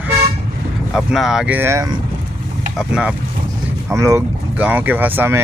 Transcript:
अपना आगे है अपना, हम लोग गांव के भाषा में।